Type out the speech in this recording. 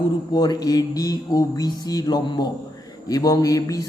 উপর এডি ও বিসি লম্ব এবং এবি।